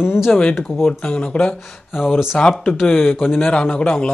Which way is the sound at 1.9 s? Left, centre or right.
Centre.